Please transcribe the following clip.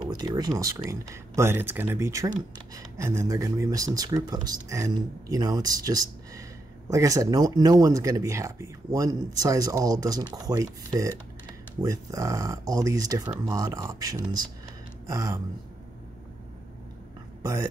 With the original screen, but it's going to be trimmed, and then they're going to be missing screw posts, and you know, it's just like I said, no one's going to be happy. One size all doesn't quite fit with all these different mod options. But